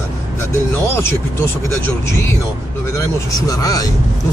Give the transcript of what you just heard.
da Del Noce piuttosto che da Giorgino, lo vedremo sulla Rai. Non